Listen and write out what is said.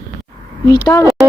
Witamy.